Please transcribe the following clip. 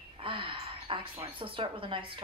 Ah, excellent. So start with a nice